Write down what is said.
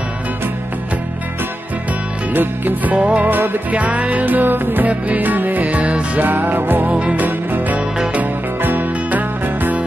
Looking for the kind of happiness I want.